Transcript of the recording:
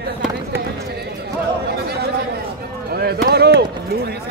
Oye, Toro. Lunes.